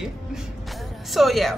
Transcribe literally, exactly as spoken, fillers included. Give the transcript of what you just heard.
So yeah.